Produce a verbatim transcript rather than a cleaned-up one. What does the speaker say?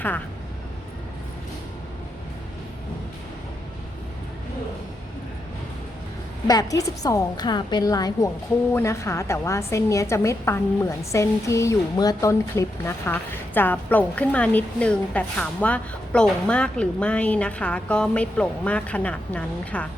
ค่ะ แบบที่ สิบสอง ค่ะ เป็นลายห่วงคู่นะคะ แต่ว่าเส้นนี้จะไม่ตันเหมือนเส้นที่อยู่เมื่อต้นคลิปนะคะ จะโปร่งขึ้นมานิดนึง แต่ถามว่าโปร่งมากหรือไม่นะคะ ก็ไม่โปร่งมากขนาดนั้นค่ะ